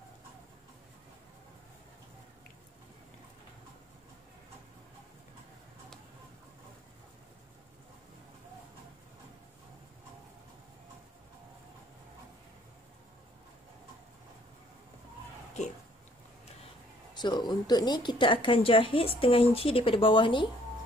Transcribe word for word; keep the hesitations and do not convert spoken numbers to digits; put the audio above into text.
Okey. So untuk ni kita akan jahit setengah inci daripada bawah ni.